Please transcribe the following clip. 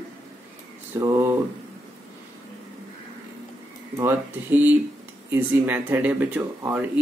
सो बहुत ही easy method है बच्चों, और।